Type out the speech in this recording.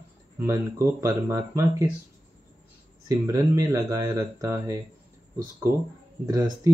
मन को परमात्मा के सिमरन में लगाए रखता है, उसको गृहस्थी।